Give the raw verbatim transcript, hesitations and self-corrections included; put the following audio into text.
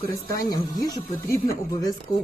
Використанням в їжу потрібно обов'язково.